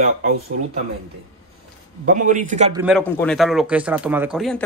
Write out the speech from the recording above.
Absolutamente. Vamos a verificar primero con conectarlo lo que es la toma de corriente.